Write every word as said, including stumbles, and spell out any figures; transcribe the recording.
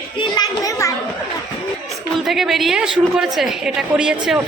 School থেকে বেরিয়ে শুরু করেছে, এটা করিয়েছে।